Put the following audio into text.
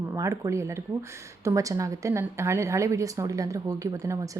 ಮಾಡ್ಕೊಳ್ಳಿ, ಎಲ್ಲರಿಗೂ ತುಂಬ ಚೆನ್ನಾಗುತ್ತೆ. ನನ್ನ ಹಳೆ ಹಳೆ ವೀಡಿಯೋಸ್ ನೋಡಿಲ್ಲ ಅಂದರೆ ಹೋಗಿ ಅದನ್ನು ಒಂದ್ಸಲ.